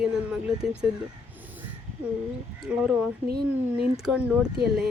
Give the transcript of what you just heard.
ನನ್ನ ಮಗಳು ತಿನ್ಸಿದ್ಲು. ಅವರು ನೀನು ನಿಂತ್ಕೊಂಡು ನೋಡ್ತೀಯಲ್ಲೇ.